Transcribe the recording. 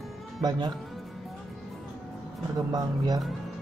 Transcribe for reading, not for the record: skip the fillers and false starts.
Banyak berkembang biak.